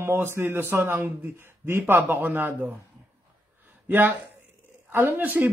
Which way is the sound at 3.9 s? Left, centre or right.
Right.